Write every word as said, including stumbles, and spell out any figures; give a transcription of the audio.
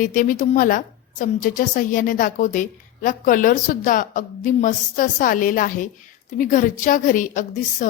इथे मी तुम्हाला चमच्याच्या साह्याने दाखवते. याला कलरसुद्धा अगदी मस्त असा आलेला आहे. तुम्ही घरच्या घरी अगदी सह.